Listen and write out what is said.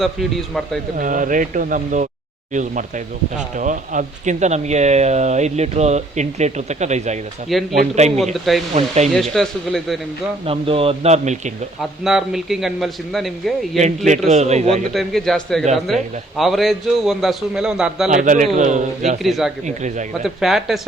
Feed use ಮಾಡ್ತಾ ಇದ್ದೀರಿ ನೀವು? ರೇಟು ನಮ್ಮದು ಯೂಸ್ ಮಾಡ್ತಾ ಇದ್ವು ಫಸ್ಟು. ಅದಕ್ಕಿಂತ ನಮಗೆ 5 ಲೀಟ್ರು, 8 ಲೀಟ್ರ್ ತನಕ ರೈಸ್ ಆಗಿದೆ ಸರ್. ಒಂದು 8 ಲೀಟರ್ ಟೈಮ್. ಒಂದು ಟೈಮ್. ಒಂದು time. ಎಷ್ಟು ಹಸುಗಳಿದೆ ನಿಮ್ದು? ನಮ್ಮದು 16 milking. 16 milking animals ಇಂದ ನಿಮ್ಗೆ 8 8 ಲೀಟರ್ ಲೀಟರ್ ಒಂದು ಟೈಮ್ಗೆ ಜಾಸ್ತಿ ಆಗಿದೆ. ಅಂದ್ರೆ ಆಗಿದೆ. ಅವರೇಜ್ ಒಂದು ಹಸು ಮೇಲೆ ಒಂದು ಅರ್ಧ ಲೀಟರ್ ಅರ್ಧ ಲೀಟ್ರ್ ಇನ್ಕ್ರೀಸ್ ಆಗಿದೆ. ಇನ್ಕ್ರೀಸ್ ಆಗಿದೆ. ಮತ್ತೆ ಫ್ಯಾಟ್.